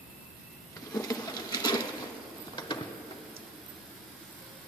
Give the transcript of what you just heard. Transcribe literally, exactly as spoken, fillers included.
(no speech)